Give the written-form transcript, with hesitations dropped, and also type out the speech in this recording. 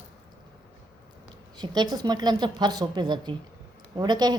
शिकायचंच म्हटल्यानंतर फार सोपे जाते. एवढं काय.